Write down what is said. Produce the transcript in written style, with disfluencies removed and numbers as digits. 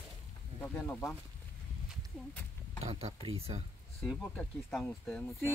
Entonces nos vamos. Sí. Tanta prisa. Sí, porque aquí están ustedes, muchachos.